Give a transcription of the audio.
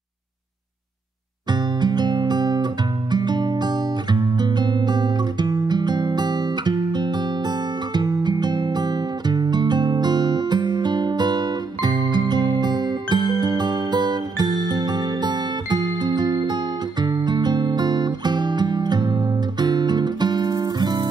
(no speech)